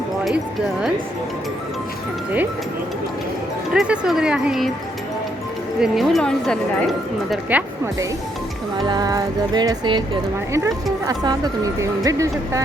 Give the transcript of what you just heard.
Boys, girls यांचे dresses वगैरे आहेत. जे न्यू लॉन्च झालेलं आहे मदर कॅफमध्ये. तुम्हाला जर वेळ असेल किंवा तुम्हाला इंटरेस्ट असाल तर तुम्ही इथे येऊन भेट देऊ शकता.